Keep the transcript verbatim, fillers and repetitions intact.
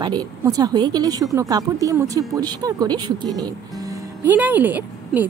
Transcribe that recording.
পারেন। মোছা হয়ে গেলে শুকনো কাপড় দিয়ে মুছে পরিষ্কার করে শুকিয়ে নিন। ভিনাইলের।